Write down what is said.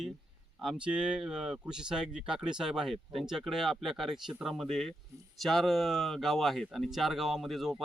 आमचे कृषी सहाय्यक जे काकडे साहेब आहेत, त्यांच्याकडे आपल्या कार्यक्षेत्रामध्ये चार गावं आहेत आणि चार गावामध्ये जवळपास.